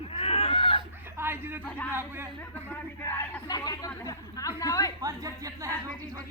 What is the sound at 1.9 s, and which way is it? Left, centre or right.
Speech, centre.